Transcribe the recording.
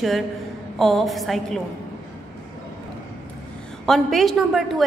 Of cyclone. On page number 2.